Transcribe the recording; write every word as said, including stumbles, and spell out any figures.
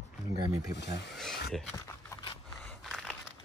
You can grab me a paper towel. Yeah.